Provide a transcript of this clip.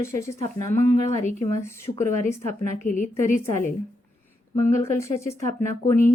कलशाची स्थापना मंगळवारी किंवा शुक्रवारी स्थापना केली तरी चालेल. मंगल कलशाची स्थापना कोणीही.